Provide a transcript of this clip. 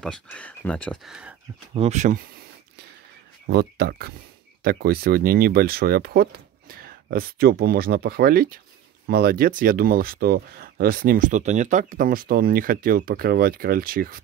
Началось. В общем, вот так. Такой сегодня небольшой обход. Степу можно похвалить. Молодец. Я думал, что с ним что-то не так, потому что он не хотел покрывать крольчих.